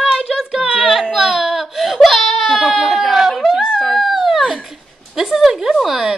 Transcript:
I just got! Whoa! Whoa! Oh my god, don't you start. Look! This is a good one.